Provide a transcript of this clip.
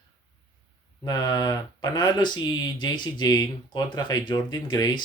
Na panalo si Jacy Jayne kontra kay Jordynne Grace.